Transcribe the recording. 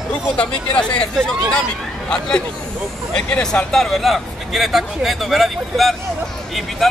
Rufo también quiere hacer ejercicio dinámico, atlético. Él quiere saltar, ¿verdad? Él quiere estar contento, ¿verdad? Disfrutar, invitar.